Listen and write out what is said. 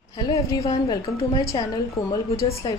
Hello everyone, welcome to my channel Komal Gujar's.